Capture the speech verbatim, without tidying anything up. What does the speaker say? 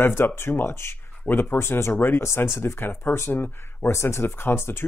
Revved up too much, or the person is already a sensitive kind of person or a sensitive constitution.